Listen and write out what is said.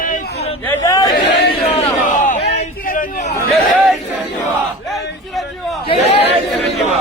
జై జై చిరంజీవి. జై చిరంజీవి. జై చిరంజీవి.